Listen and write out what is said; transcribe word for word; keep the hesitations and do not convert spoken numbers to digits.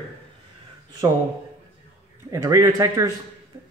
So, in the radio detectors,